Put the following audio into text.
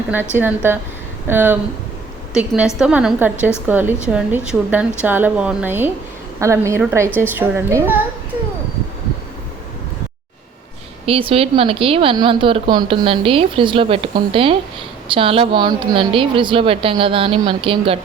నచ్చినంత థిక్నెస్తో మనం కట్ చేసుకోవాలి. చూడండి, చూడడానికి చాలా బాగున్నాయి. అలా మీరు ట్రై చేసి చూడండి. ఈ స్వీట్ మనకి 1 మంత్ వరకు ఉంటుందండి. ఫ్రిడ్జ్లో పెట్టుకుంటే చాలా బాగుంటుందండి. ఫ్రిడ్జ్లో పెట్టాం కదా అని మనకేం గట్టి.